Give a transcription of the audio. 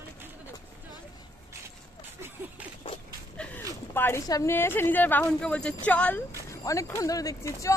বাড়ির সামনে এসে নিজের বাহনকে বলছে চল, অনেকক্ষণ ধরে দেখছি চল।